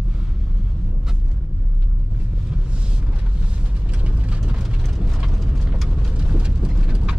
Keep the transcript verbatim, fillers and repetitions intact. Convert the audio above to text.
(no speech)